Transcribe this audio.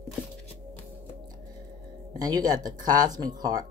Now you got the Cosmic Heart.